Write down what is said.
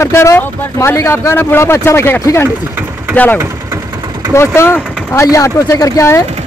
करते रहो, मालिक आपका ना बुढ़ापा अच्छा रखेगा। ठीक है आंटी जी, क्या लगो। दोस्तों आज ये ऑटो से करके आए।